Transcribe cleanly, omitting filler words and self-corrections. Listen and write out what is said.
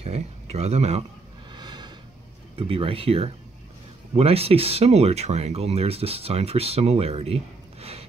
Okay, draw them out. It would be right here. When I say similar triangle, and there's the sign for similarity,